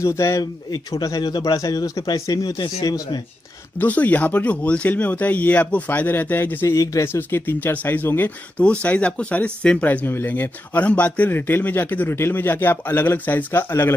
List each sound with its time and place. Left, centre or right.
0.0 s speech: left
1.0 s speech: left
2.6 s speech: left
3.8 s speech: centre; by 7.2 s left
7.2 s speech: left